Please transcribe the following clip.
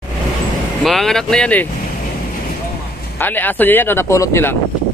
Mga anak na yan eh. Ali, aso niya yan o napulot niyo lang?